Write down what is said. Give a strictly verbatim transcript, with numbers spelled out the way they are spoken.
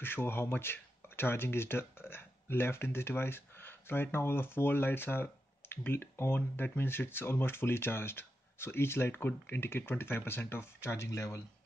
To show how much charging is left in this device. So right now all the four lights are on, that means it's almost fully charged. So each light could indicate twenty-five percent of charging level.